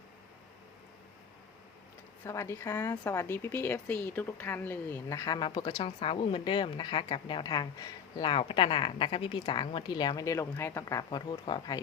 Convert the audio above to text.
สวัสดีค่ะ สวัสดีพี่พี่ FC ทุกทุกๆท่านเลยนะคะ มาพบกับช่องสาวอุ้งเหมือนเดิมนะคะ กับแนวทางลาวพัฒนานะคะพี่พี่จ๋างวดที่แล้วไม่ได้ลงให้ต้องกราบขอโทษขออภัย